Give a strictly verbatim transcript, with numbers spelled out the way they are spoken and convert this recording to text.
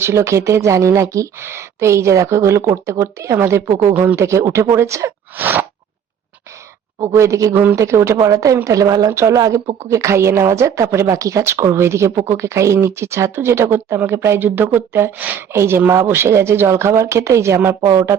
ছিল খেতে, জানি না কি। তো এই যে দেখো, এগুলো করতে করতেই আমাদের পুকু ঘুম থেকে উঠে পড়েছে। পুকু এদিকে ঘুম থেকে উঠে পড়াতে আমি তাহলে ভাবলাম চলো আগে পুকুকে খাইয়ে নেওয়া যাক, তারপরে বাকি কাজ করবো। এদিকে পুকুকে খাইয়ে নিচ্ছি ছাতু, যেটা করতে আমাকে প্রায় যুদ্ধ করতে হয়। এই যে মা বসে গেছে জলখাবার খেতে, এই যে আমার পরোটা।